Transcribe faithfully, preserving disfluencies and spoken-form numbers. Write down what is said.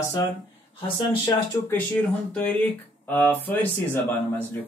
आसान। हसन शाह छु कशीर हुंद तारीख फारसी जबान मज।